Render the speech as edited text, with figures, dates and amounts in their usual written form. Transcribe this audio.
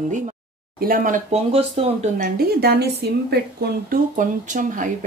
ఇలా మనకు పొంగొస్తూ ఉంటుందండి. దాన్ని సిమ్ పెట్టుకుంటూ కొంచెం హై.